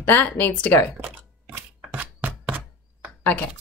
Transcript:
That needs to go. Okay.